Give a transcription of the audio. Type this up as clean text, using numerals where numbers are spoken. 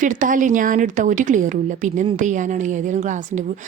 എടുത്താൽ ഞാനെടുത്താൽ ഒരു ക്ലിയറും ഇല്ല. പിന്നെ എന്ത് ചെയ്യാനാണ്, ഏതെങ്കിലും ഗ്ലാസിന്റെ.